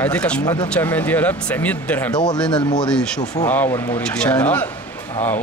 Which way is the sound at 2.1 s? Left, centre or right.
Centre.